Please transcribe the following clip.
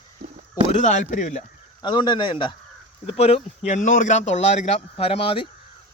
ഒരു താല്പര്യമില്ല. അതുകൊണ്ട് തന്നെ എന്താ ഇതിപ്പോൾ ഒരു 800 ഗ്രാം 900 ഗ്രാം പരമാവധി.